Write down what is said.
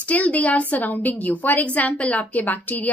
Still they are surrounding you. For example, आपके bacteria.